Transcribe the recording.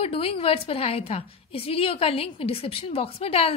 Doing words पढ़ाया था। इस वीडियो का लिंक मैं डिस्क्रिप्शन बॉक्स में डाल।